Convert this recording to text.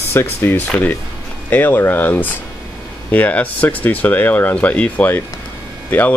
S60s for the ailerons. Yeah, S60s for the ailerons by Eflite. The